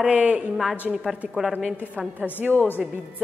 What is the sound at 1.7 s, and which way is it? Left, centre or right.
Speech, right.